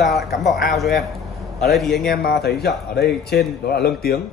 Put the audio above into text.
Ta lại cắm vào ao cho em. Ở đây thì anh em thấy chưa? Ở đây trên đó là lưng tiếng.